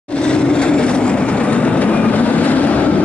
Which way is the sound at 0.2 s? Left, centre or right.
Left.